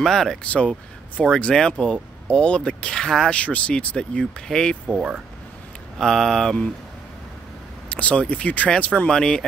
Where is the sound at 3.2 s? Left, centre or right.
Centre.